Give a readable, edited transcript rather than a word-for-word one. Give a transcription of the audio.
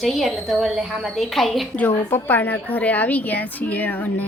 જઈએ એટલે ધવલને આમાં દેખાઈએ. જો પપ્પાના ઘરે આવી ગયા છીએ અને.